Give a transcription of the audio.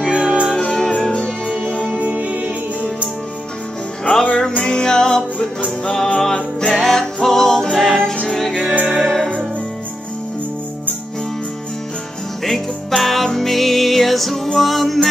Good. Cover me up with the thought that pulled that trigger. Think about me as the one.